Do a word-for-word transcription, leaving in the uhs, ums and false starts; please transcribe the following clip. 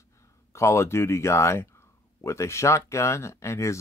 Call of Duty guy with a shotgun and his